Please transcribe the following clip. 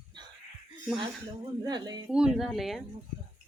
असलं ऊन झालंय. ऊन झालंय.